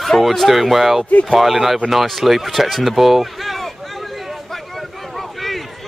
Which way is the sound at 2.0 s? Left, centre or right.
Centre.